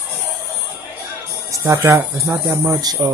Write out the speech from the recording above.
It's not that much.